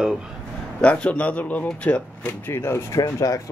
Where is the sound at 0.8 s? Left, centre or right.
Left.